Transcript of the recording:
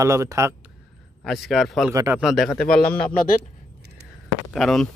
ভালোভাবে থাক। আজকে আর ফল কাটা আপনার দেখাতে পারলাম না আপনাদের, কারণ।